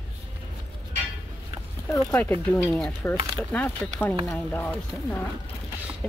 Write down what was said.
It looked like a Dooney at first, but not for $29. Not.